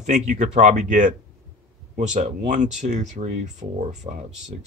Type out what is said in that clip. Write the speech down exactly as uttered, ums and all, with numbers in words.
I think you could probably get, what's that? One, two, three, four, five, six,